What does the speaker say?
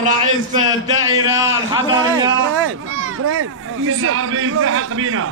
رئيس الدائرة الحضرية العربي التحق بنا.